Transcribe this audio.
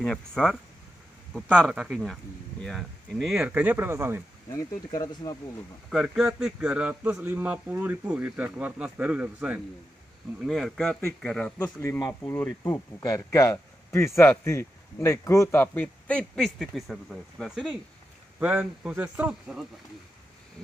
Kakinya besar, putar kakinya. Ya, ini harganya berapa, Salim? Yang itu 350, Pak. Harga 350.000, ini udah keluar tunas baru ya, Salim. Iya. Ini harga 350.000, buka harga bisa dinego tapi tipis-tipis ya, Salim. Sebelah sini ban bonsai serut. Serut, Pak.